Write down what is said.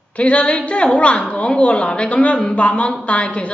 其實你真係好難講㗎喎，嗱，你咁樣500蚊，但係其實。